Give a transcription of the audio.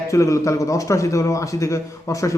চলে গেলো, তাহলে কত? 88 থেকে হলো, 80 থেকে 88।